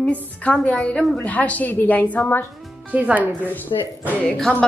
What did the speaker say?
Kan değerleri ama böyle her şey değil. Yani insanlar şey zannediyor işte kan.